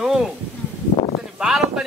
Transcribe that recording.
तनी बाल।